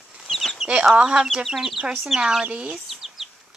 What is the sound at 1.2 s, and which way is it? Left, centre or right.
Speech, centre.